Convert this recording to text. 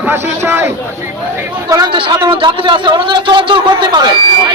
ফাঁসি চাই। করেন যে সাধারণ যাত্রী আছে ওরা যেন চলাচল করতে পারে।